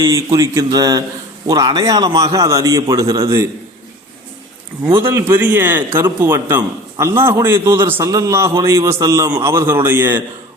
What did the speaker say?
குறிக்கின்ற ஒரு அடையாளமாக அது அறியப்படுகிறது. முதல் பெரிய கருப்பு வட்டம் அல்லாஹுடைய தூதர் ஸல்லல்லாஹு அலைஹி வஸல்லம் அவர்களுடைய